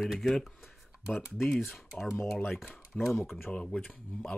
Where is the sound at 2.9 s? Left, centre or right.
Left.